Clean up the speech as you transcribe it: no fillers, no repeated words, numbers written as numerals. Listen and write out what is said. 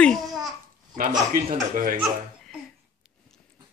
買埋捐吞落俾佢應該。